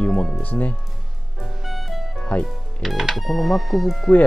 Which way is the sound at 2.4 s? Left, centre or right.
Centre.